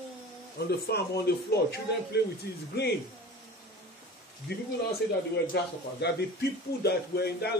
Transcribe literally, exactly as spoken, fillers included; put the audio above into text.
On the farm, on the floor, children play with it, it's green. The people now say that they were grasshoppers, that the people that were in that.